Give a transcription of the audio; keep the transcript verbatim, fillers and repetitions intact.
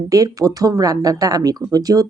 প্রথম রান্নাটা আমি করবো, যেহেতু।